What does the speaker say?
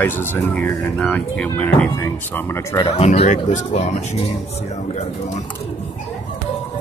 Prizes in here, and now you can't win anything, so I'm going to try to unrig this claw machine, see how we got it going.